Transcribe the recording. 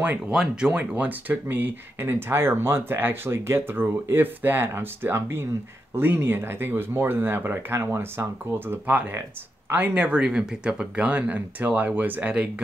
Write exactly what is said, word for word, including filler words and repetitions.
One joint once took me an entire month to actually get through, if that. I'm st- I'm being lenient. I think it was more than that, but I kind of want to sound cool to the potheads. I never even picked up a gun until I was at a